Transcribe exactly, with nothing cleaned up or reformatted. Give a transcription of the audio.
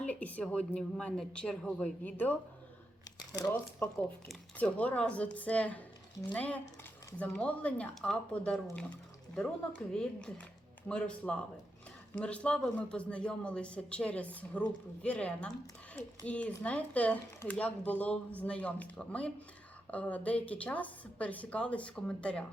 І сьогодні в мене чергове відео розпаковки. Цього разу це не замовлення, а подарунок. Подарунок від Мирослави. З Мирославою ми познайомилися через групу Вірена. І знаєте, як було знайомство? Ми деякий час пересікались в коментарях.